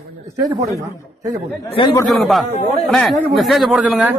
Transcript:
Stage போடுங்க, stage போடுங்க, stage போட சொல்லுங்கப்பா. அண்ணே, இந்த ஸ்டேஜ் போட சொல்லுங்க.